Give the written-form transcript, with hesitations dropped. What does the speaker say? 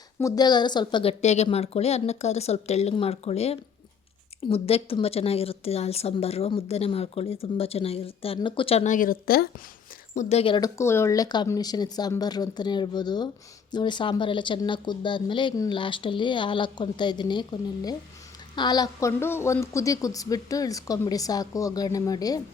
ಮುದ್ದೆಗಾದರೆ ಸ್ವಲ್ಪ ಗಟ್ಟಿಯಾಗೆ ಮಾಡ್ಕೊಳ್ಳಿ, ಅನ್ನಕ್ಕಾದರೆ ಸ್ವಲ್ಪ ತೆಳ್ಳಗೆ ಮಾಡ್ಕೊಳ್ಳಿ. ಮುದ್ದೆಗೆ ತುಂಬ ಚೆನ್ನಾಗಿರುತ್ತೆ ಹಾಲು ಸಾಂಬಾರು. ಮುದ್ದೆನೇ ಮಾಡ್ಕೊಳ್ಳಿ, ತುಂಬ ಚೆನ್ನಾಗಿರುತ್ತೆ. ಅನ್ನಕ್ಕೂ ಚೆನ್ನಾಗಿರುತ್ತೆ, ಮುದ್ದೆಗೆ ಎರಡಕ್ಕೂ ಒಳ್ಳೆ ಕಾಂಬಿನೇಷನ್ ಇದು ಸಾಂಬಾರು ಅಂತಲೇ ಹೇಳ್ಬೋದು. ನೋಡಿ, ಸಾಂಬಾರೆಲ್ಲ ಚೆನ್ನಾಗಿ ಕುದ್ದಾದಮೇಲೆ ಈಗ ನಾನು ಲಾಸ್ಟಲ್ಲಿ ಹಾಲು ಹಾಕ್ಕೊತಾ ಇದ್ದೀನಿ. ಕೊನೆಯಲ್ಲಿ ಹಾಲು ಹಾಕ್ಕೊಂಡು ಒಂದು ಕುದಿ ಕುದಿಸ್ಬಿಟ್ಟು ಇಳಿಸ್ಕೊಂಬಿಡಿ ಸಾಕು, ಒಗ್ಗರಣೆ ಮಾಡಿ.